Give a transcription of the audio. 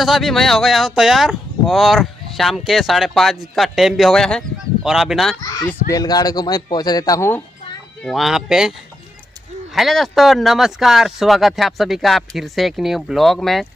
अभी मैं हो गया हूँ तैयार और शाम के 5:30 का टाइम भी हो गया है। और अभी ना इस बैलगाड़ी को मैं पहुँचा देता हूँ वहाँ पे। हेलो दोस्तों नमस्कार, स्वागत है आप सभी का फिर से एक न्यू ब्लॉग में।